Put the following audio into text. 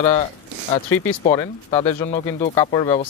যারা three piece পরেন তাদের জন্য কিন্তু কাপড়ের ব্যবস্থা।